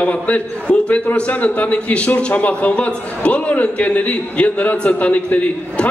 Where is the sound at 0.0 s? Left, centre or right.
Left.